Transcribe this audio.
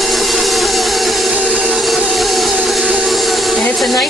And it's a nice